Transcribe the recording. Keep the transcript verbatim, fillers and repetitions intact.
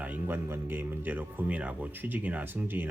인간관계의 문제로 고민하고 취직이나 승진이나.